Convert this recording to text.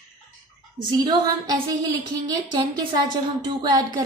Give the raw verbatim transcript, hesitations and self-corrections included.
Zero हम ऐसे ही लिखेंगे, टेन के साथ जब हम टू को ऐड कर।